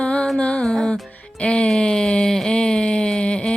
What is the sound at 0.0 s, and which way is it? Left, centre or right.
Music, left.